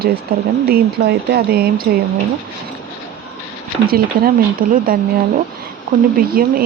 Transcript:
చేస్తారు, కానీ దీంట్లో అయితే అది ఏం చేయము మేము. జీలకర్ర, మెంతులు, ధనియాలు, కొన్ని బియ్యం.